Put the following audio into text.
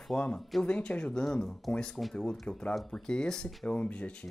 Forma, eu venho te ajudando com esse conteúdo que eu trago, porque esse é o objetivo.